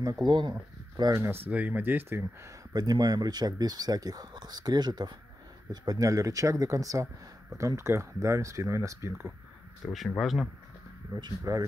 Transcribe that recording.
Наклону, правильно взаимодействием, поднимаем рычаг без всяких скрежетов. То есть подняли рычаг до конца, потом только давим спиной на спинку. Это очень важно и очень правильно.